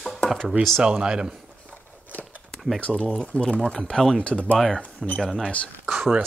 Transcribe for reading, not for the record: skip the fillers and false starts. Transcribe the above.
Have to resell an item. Makes it a little more compelling to the buyer when you got a nice crisp.